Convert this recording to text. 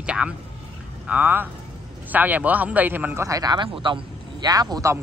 Chậm. Đó. Sau vài bữa không đi thì mình có thể rã bán phụ tùng. Giá phụ tùng.